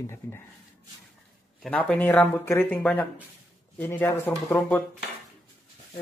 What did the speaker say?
Pindah, pindah. Kenapa ini rambut keriting banyak ini di atas rumput-rumput?